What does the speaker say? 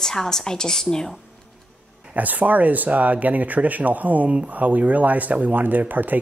House, I just knew. As far as getting a traditional home, we realized that we wanted to partake.